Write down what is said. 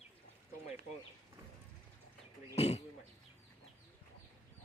ป้องใหม่ป้อง อะไรเงี้ยใหม่